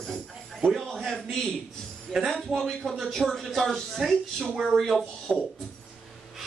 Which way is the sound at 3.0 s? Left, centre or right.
Centre.